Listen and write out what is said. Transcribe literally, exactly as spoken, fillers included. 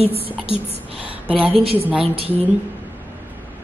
But I think she's nineteen.